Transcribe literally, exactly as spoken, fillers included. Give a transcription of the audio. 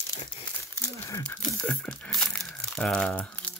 아.